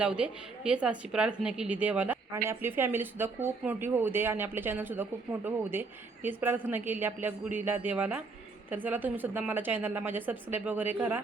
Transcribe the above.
जाऊ दे, हेच अशी प्रार्थना केली देवाला. आणि आपली फॅमिलीसुद्धा खूप मोठी होऊ दे आणि आपलं चॅनलसुद्धा खूप मोठं होऊ दे, हीच प्रार्थना केली आपल्या गुढीला, देवाला. तर चला, तुम्हीसुद्धा मला चॅनलला माझ्या सबस्क्राईब वगैरे करा.